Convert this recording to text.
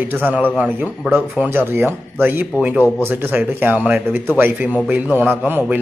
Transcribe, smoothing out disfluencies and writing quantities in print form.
Light സാധനങ്ങളൊക്കെ കാണിക്കും. ഇവിടെ ഫോൺ ചാർജ് ചെയ്യാം. ദാ ഈ point opposite side camera ഉണ്ട് വിത്ത് വൈഫൈ. മൊബൈലിൽ നിന്ന് ഓണാക്കാം, മൊബൈലിൽ.